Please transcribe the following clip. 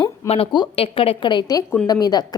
మనకు ఎక్కడెక్కడైతే కుండ మీద